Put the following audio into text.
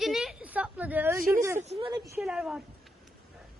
Sapladı, öldürdü. Senin sırtında da bir şeyler var.